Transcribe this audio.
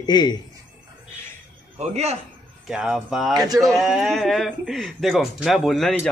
ए हो गया, क्या बात है। देखो मैं बोलना नहीं।